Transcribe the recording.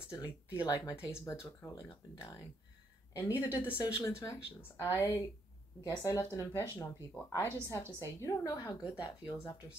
Instantly feel like my taste buds were curling up and dying. And neither did the social interactions. I guess I left an impression on people. I just have to say, you don't know how good that feels after.